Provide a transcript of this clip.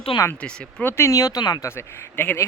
নামতেছে, প্রতিনিয়ত নামতেছে। দেখেন।